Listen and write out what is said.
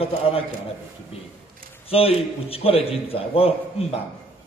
较早按怎行来袂去买。所以有这款的人才，我毋望。